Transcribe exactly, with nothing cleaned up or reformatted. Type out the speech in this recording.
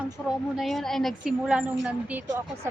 Ang promo na yon ay nagsimula nung nandito ako sa